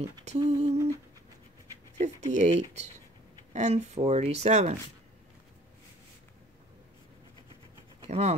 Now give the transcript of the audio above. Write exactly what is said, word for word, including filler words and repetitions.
nineteen, fifty-eight, and forty-seven. Come on.